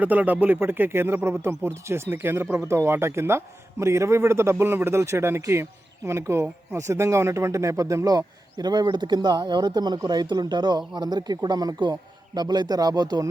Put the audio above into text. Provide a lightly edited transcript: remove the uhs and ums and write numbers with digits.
విడతల డబ్బులు ఇప్పటికే కేంద్ర ప్రభుత్వం పూర్తి చేసింది. కేంద్ర ప్రభుత్వ వాటా కింద మరి 20 విడత డబ్బులను విడుదల చేయడానికి మనకు సిద్ధంగా ఉన్నటువంటి నేపథ్యంలో 20 విడత కింద ఎవరైతే మనకు రైతులు ఉంటారో వారందరికీ కూడా మనకు డబ్బులు అయితే రాబోతూ ఉన్నాయి.